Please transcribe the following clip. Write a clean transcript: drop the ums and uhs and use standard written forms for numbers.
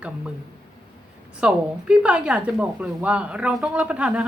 กำมือ 2. พี่ปาอยากจะบอกเลยว่าเราต้องรับประทานอาหาร